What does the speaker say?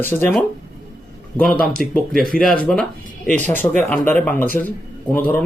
যেমন গণতান্ত্রিক প্রক্রিয়া ফিরে আসবে না, এই শাসকের আন্ডারে বাংলাদেশের কোনো ধরনের।